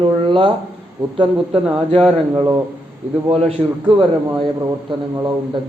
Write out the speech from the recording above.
പുത്തൻ പുത്തൻ ആചാരങ്ങളോ ഇതുപോലെ ശിർക്കുപരമായ പ്രവർത്തനങ്ങളോ ഉണ്ടെങ്കിൽ.